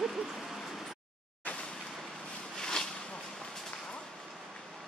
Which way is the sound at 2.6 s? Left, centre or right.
Centre.